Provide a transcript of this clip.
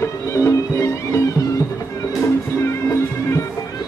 (no speech)